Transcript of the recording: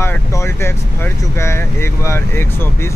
Toll tax भर चुका है, एक बार 120।